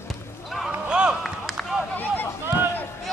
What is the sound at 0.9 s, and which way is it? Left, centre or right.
Run, centre.